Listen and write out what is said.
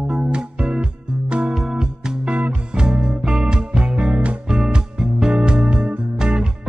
(no speech)